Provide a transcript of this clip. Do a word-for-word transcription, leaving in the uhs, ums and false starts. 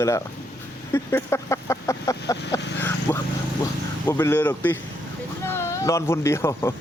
แล้ว บ่บ่บ่เป็นเรือดอกติ นอนคนเดียว